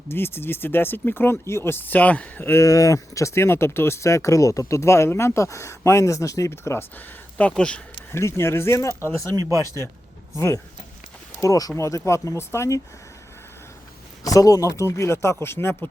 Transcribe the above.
200-210 мікрон і ось ця частина, тобто ось це крило. Тобто два елемента має незначний підкрас. Також літня резина, але самі бачите, в хорошому адекватному стані. Салон автомобіля також не